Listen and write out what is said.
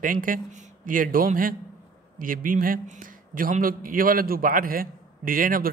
Tank है, ये डोम है, ये बीम है। जो हम लोग ये वाला जो बार है design of the.